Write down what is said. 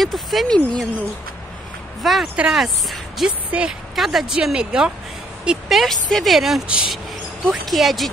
Feminino. Vá atrás de ser cada dia melhor e perseverante, porque é de